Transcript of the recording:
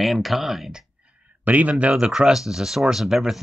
Mankind. But even though the crust is the source of everything